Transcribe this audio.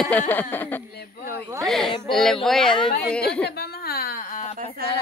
Le voy a decir. Entonces vamos a pasar.